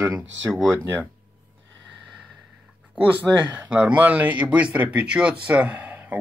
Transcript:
Сегодня. Вкусный, нормальный и быстро печется.